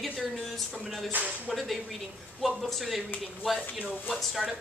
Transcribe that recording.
Get their news from another source? What are they reading? What books are they reading? What startup